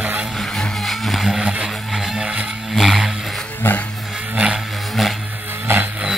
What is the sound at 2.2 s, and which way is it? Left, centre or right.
Vehicle, right.